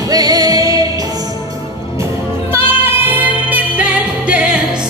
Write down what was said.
Ways. My independence.